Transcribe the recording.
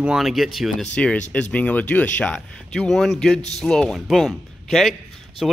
Want to get to in this series is being able to do a shot. Do one good slow one. Boom. Okay? So what